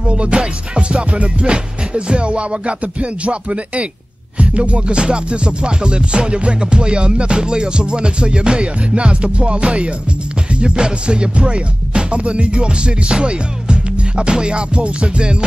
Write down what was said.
Roll a dice, I'm stopping the bent. It's L I got the pen dropping the ink. No one can stop this apocalypse on your record player, a method layer, so run into your mayor. Nine's the parlayer. You better say your prayer. I'm the New York City Slayer. I play high post and then.